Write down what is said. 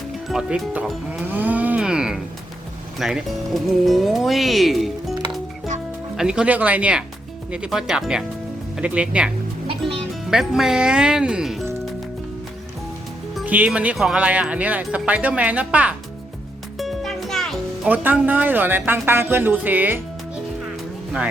อ๋อ TikTok ไหนเนี่ย โอ้โหย อันนี้เขาเรียกอะไรเนี่ย เนี่ยที่พ่อจับเนี่ย อันเล็กๆเนี่ย แบทแมน แบ็คแมน ครีมอันนี้ของอะไรอ่ะ อันนี้อะไรสไปเดอร์แมนนะป่ะ ตั้งได้ โอ้ตั้งได้เหรอไหนตั้งตั้งให้เพื่อนดูสิ มีฐาน ไหน